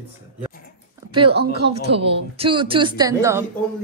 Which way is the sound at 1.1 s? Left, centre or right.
Centre.